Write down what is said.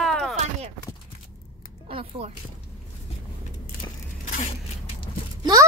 Here. On the floor. No!